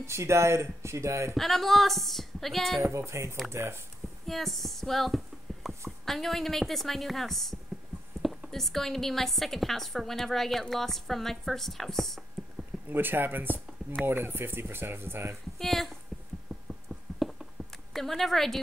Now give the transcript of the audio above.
She died. She died. And I'm lost again. A terrible, painful death. Yes, well, I'm going to make this my new house. This is going to be my second house for whenever I get lost from my first house. Which happens more than 50% of the time. Yeah. Then whenever I do